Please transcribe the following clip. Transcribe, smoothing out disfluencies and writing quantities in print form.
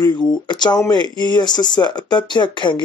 တွေကို အကြောင်းမဲ့ ရက်ရက်စက်စက် အသတ်ဖြတ်ခံ